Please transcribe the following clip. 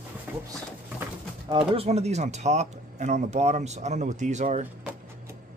Whoops. There's one of these on top and on the bottom, so I don't know what these are.